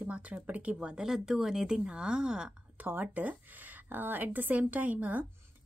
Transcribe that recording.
మాత్రం ఎప్పటికీ వదలద్దు అనేది నా thought. At the same time.